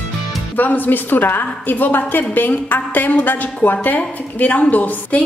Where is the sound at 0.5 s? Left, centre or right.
Left.